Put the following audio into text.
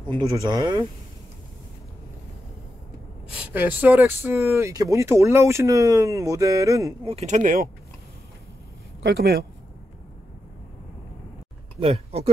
온도 조절. SRX 이렇게 모니터 올라오시는 모델은 뭐 괜찮네요. 깔끔해요. 네.